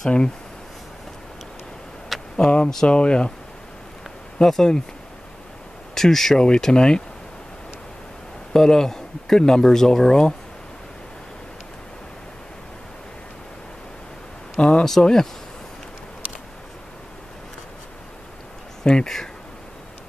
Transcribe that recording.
Thing. So yeah, nothing too showy tonight, but good numbers overall. So yeah, I think.